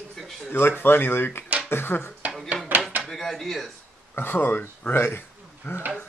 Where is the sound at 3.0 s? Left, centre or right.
Centre.